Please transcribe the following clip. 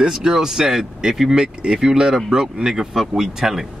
This girl said, if you let a broke nigga fuck, we telling.